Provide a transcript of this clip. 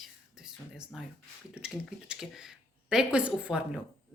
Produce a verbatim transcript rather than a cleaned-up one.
Та все, не знаю. Квіточки, не квіточки. Та якось оформлю.